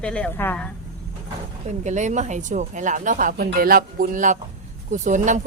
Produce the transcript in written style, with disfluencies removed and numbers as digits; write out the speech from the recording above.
ไปแล้ว ค่ะ เพิ่นก็เลยมาให้โชคให้ลาภเนาะค่ะเพิ่นได้รับบุญรับกุศลนำ